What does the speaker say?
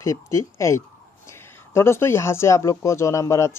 58। तो दोस्तों यहाँ से आप लोग को जो नंबर अच्छा।